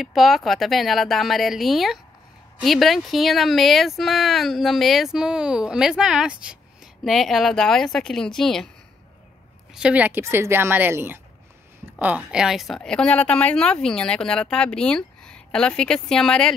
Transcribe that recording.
Pipoca, ó, tá vendo? Ela dá amarelinha e branquinha na mesma haste, né? Ela dá, olha só que lindinha. Deixa eu virar aqui pra vocês verem a amarelinha. Ó, é isso. É quando ela tá mais novinha, né? Quando ela tá abrindo, ela fica assim amarelinha.